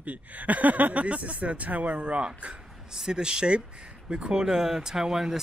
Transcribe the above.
This is the Taiwan rock. See the shape? We call the Taiwan the